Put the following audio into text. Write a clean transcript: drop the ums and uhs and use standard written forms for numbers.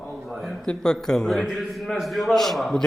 Vallahi ya. Hadi bakalım. Öyle diriltilmez diyorlar ama. Bu.